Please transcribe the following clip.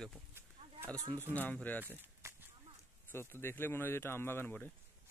দেখো এত সুন্দর সুন্দর আম ধরে আছে। তো দেখলে মনে হয় যে এটা আম বাগান বটে।